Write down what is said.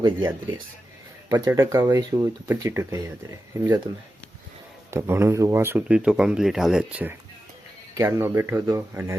જ યાદ રહેશે. 50% વાંચ્યું હોય તો 25% યાદ રહે, સમજ્યા તમે? તો ભણું છું, વાંચું તો કમ્પ્લીટ હાલે જ છે. ક્યારનો બેઠો હતો અને.